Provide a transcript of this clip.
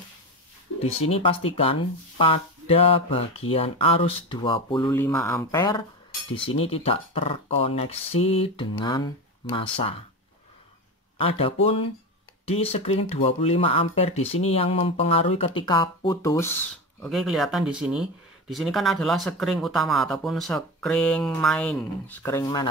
Di sini pastikan pada bagian arus 25 ampere di sini tidak terkoneksi dengan massa. Adapun di sekring 25 ampere di sini yang mempengaruhi ketika putus. Oke, kelihatan di sini. Di sini kan adalah sekring utama ataupun sekring main.